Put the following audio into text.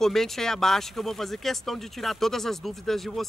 Comente aí abaixo que eu vou fazer questão de tirar todas as dúvidas de vocês.